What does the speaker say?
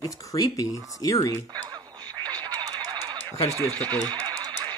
It's creepy. It's eerie. I can just do this quickly.